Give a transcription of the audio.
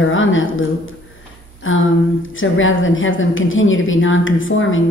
Are on that loop. So rather than have them continue to be non-conforming,